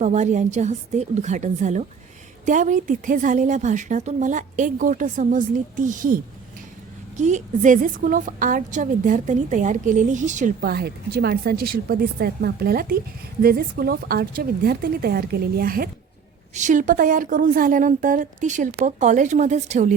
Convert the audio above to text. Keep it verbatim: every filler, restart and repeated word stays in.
पवार यांच्या हस्ते उद्घाटन झालं. त्यावेळी तिथे झालेल्या भाषणातून मला एक गोष्ट समजली, ती ही की जे जे स्कूल ऑफ आर्टच्या विद्यार्थ्यांनी तयार केलेली ही शिल्प आहेत. जी माणसांची शिल्प दिसत आहेत ना आपल्याला, ती जे जे स्कूल ऑफ आर्टच्या विद्यार्थ्यांनी तयार केलेली आहेत. शिल्प तयार करून झाल्यानंतर ती शिल्प कॉलेजमध्येच ठेवली.